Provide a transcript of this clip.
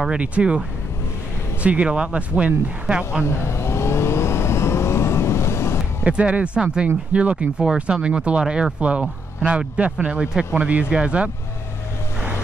Already too, so you get a lot less wind. That one. If that is something you're looking for, something with a lot of airflow, and I would definitely pick one of these guys up.